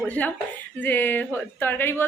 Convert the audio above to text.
বললাম যে তরকারি।